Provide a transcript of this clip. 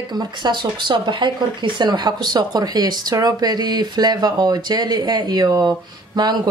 Marka saasoo kusoo baxay, korkiisana waxaa kusoo qurxiyay strawberry flavor oo jelly ah iyo mango.